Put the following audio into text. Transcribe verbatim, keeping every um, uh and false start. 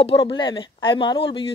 Problem ay maalin walba.